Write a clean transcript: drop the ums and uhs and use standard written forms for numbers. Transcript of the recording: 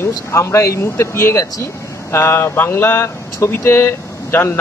News. আমরা এই মুহূর্তে পেয়ে গেছি বাংলা ছবিতে যার